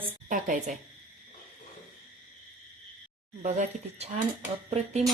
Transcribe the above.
टाकायचा आहे. बघा किती छान अप्रतिम.